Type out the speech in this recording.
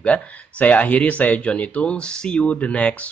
Saya akhiri, saya John Itung. See you the next.